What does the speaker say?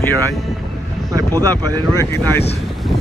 Here, I pulled up, I didn't recognize.